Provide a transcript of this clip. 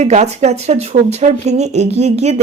গাছ গাছড়া ঝোপঝাড় ভেঙে এগিয়ে গিয়ে।